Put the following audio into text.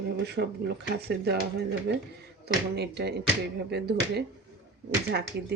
এভাবে সবগুলো খাঁচে দেওয়া হয়ে যাবে, তখন এটা একটু এইভাবে ধরে ঝাঁকি দিয়ে।